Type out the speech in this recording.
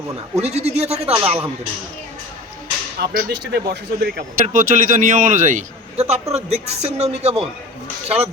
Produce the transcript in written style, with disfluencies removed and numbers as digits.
না। উনি যদি দিয়ে থাকে তাহলে আলহামদুলিল্লাহ। আপনার দৃষ্টিতে বর্ষা চৌধুরী কেমন? প্রচলিত নিয়ম অনুযায়ী। এটা তো আপনারা দেখছেন না উনি কেমন, সারা।